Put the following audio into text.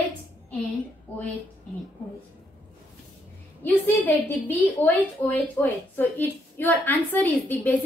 And OH and OH. You see that the B OH OH OH. So your answer is the basic.